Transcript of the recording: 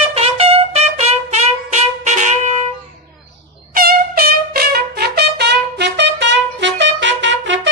(no speech)